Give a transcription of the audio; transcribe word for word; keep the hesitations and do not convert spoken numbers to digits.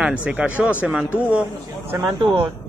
¿Se cayó? ¿Se mantuvo? Se mantuvo.